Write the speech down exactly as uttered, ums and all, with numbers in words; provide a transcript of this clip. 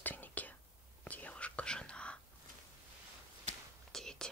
Родственники, девушка, жена, дети.